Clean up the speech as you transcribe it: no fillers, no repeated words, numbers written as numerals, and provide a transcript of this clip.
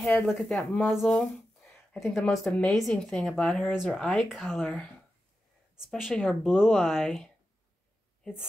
Head, look at that muzzle. I think the most amazing thing about her is her eye color, especially her blue eye. It's